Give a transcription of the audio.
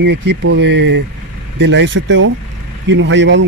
Equipo de la STO y nos ha llevado un